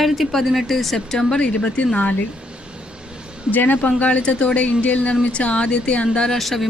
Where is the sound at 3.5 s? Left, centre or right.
Left.